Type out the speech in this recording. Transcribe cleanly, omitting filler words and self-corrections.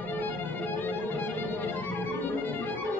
(no speech)